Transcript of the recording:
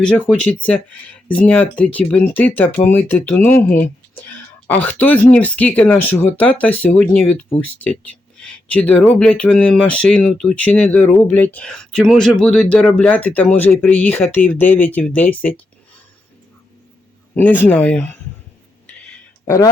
Вже хочеться зняти ті бинти та помити ту ногу. А хто знів, скільки нашого тата сьогодні відпустять? Чи дороблять вони машину ту, чи не дороблять, чи, може, будуть доробляти, та може й приїхати і в 9, і в 10. Не знаю.